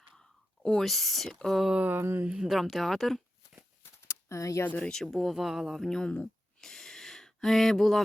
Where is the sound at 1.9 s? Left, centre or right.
Right.